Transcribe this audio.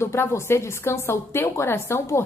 Para você, descansa o teu coração,